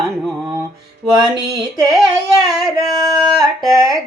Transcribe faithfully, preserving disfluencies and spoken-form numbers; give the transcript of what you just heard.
ವನಿತೆಯರಾಟ.